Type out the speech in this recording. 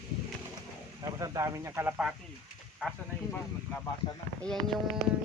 Tapos ang dami niyang kalapati. Asa na yung iba? Naglabasa na. Ayan yung